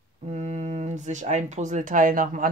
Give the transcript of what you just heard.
Sich ein Puzzleteil nach dem